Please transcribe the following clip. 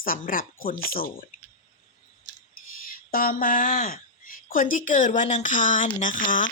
สำหรับคนโสด ต่อมา คนที่เกิดวันอังคารนะคะ